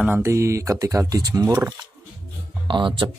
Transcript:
Nanti ketika dijemur.